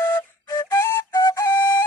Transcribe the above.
(no speech)